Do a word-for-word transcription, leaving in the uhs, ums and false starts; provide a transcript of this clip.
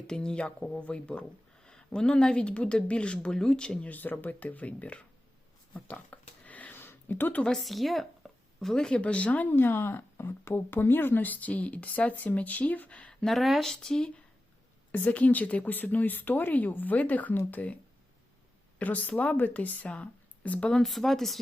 Ніякого вибору. Воно навіть буде більш болюче, ніж зробити вибір. Отак. І тут у вас є велике бажання по помірності і десятці мечів нарешті закінчити якусь одну історію, видихнути, розслабитися, збалансувати свій.